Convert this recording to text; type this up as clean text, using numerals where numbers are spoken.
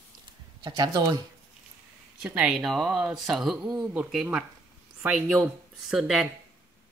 Chắc chắn rồi. Chiếc này nó sở hữu một cái mặt phay nhôm sơn đen.